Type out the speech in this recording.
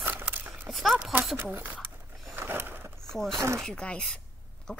It's not possible for some of you guys.